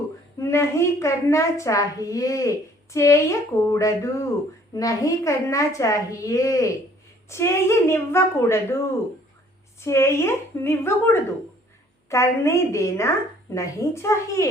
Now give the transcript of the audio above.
నహీ కర్నా చాహియే, చేయకూడదు. నహీ కర్నా చాహియే. చేయనివ్వకూడదు, చేయనివ్వకూడదు. కర్నే దేనా నహీ చాహియే.